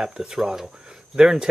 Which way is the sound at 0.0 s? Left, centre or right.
Centre.